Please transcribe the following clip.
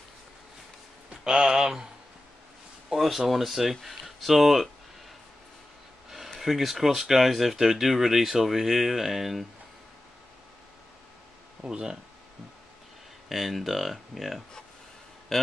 What else I want to say? So, fingers crossed, guys, if they do release over here, and what was that? And yeah.